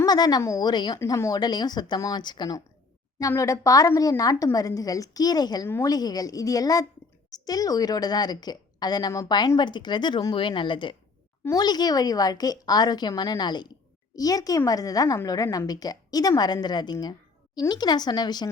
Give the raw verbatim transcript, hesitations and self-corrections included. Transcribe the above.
நம்ம தான் நம்ம ஊரையும் நம்ம உடலையும் சுத்தமாக வச்சுக்கணும். நம்மளோட பாரம்பரிய நாட்டு மருந்துகள், கீரைகள், மூலிகைகள் இது எல்லாம் ஸ்டில் உயிரோடு தான் இருக்குது. அதை நம்ம பயன்படுத்திக்கிறது ரொம்பவே நல்லது. மூலிகை வழி வாழ்க்கை, ஆரோக்கியமான நாளை. இயற்கை மருந்து தான் நம்மளோட நம்பிக்கை. இதை மறந்துடாதீங்க. இன்றைக்கி நான் சொன்ன விஷயங்கள்.